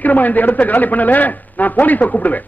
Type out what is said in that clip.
சீக்கிரமா இந்த இடத்தை காலி பண்ணல நான் போலீஸ கூப்பிடுவேன்.